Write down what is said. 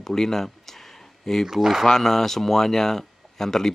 Ibu Lina, Ibu Ivana, semuanya yang terlibat.